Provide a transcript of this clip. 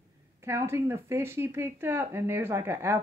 Counting the fish he picked up, and there's like an apple.